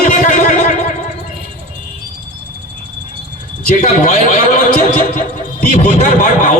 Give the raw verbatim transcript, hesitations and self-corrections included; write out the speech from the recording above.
যেটা ভয়ের কারণ হচ্ছে ডি ভোটার বা।